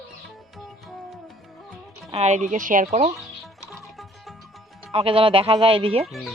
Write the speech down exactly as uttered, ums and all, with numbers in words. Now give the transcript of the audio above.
আর এদিকে শেয়ার করো, আমাকে যেন দেখা যায় এদিকে।